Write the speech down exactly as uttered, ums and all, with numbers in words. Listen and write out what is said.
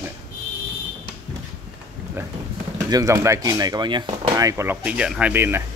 Đây. Riêng dòng Daikin này các bác nhé, hai quả lọc tĩnh điện hai bên này.